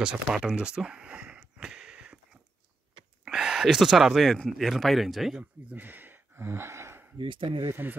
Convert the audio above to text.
छ पाटन जस्तो। यस्तो चराहरू त यहाँ हेर्न पाइरहन्छ है। एकदम। यो स्थानीय रैथाने।